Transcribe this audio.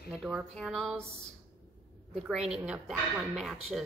And the door panels, the graining of that one matches